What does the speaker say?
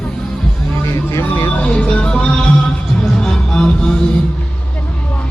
นี่ สีมันนี่